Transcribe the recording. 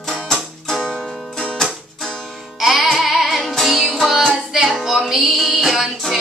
And he was there for me until.